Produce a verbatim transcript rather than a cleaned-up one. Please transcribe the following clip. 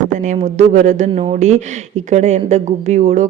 ಮುದ್ದು ಬರೋದನ್ನ ನೋಡಿ ಈ ಕಡೆಯಿಂದ ಗುಬ್ಬಿ ಓಡೋ.